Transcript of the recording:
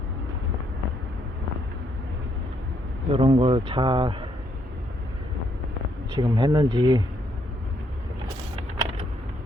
이런 걸 잘 지금 했는지.